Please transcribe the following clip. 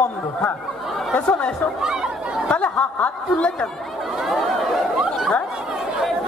বন্ধ। হ্যাঁ, এসো না, এসো। তাহলে হাত তুললে কেন? হ্যাঁ।